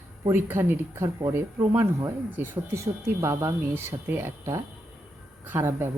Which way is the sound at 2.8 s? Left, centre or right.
Right.